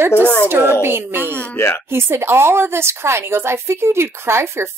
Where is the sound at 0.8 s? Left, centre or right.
Right.